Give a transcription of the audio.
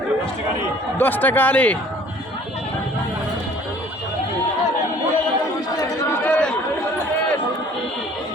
10 টাকা আলি।